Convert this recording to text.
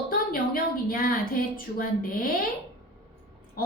어떤 영역이냐? that 주관대.